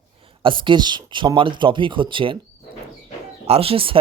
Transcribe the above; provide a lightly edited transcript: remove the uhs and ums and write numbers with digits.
আজকের সম্মানিত টপিক হচ্ছে আরশের।